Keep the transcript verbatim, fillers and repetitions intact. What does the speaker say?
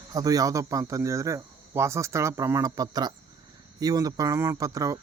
ಅದು ಯಾವುದಪ್ಪ ಅಂತಂದು ಹೇಳಿದ್ರೆ ವಾಸಸ್ಥಳ ಪ್ರಮಾಣ ಪತ್ರ. ಈ ಒಂದು ಪ್ರಮಾಣ ಪತ್ರ.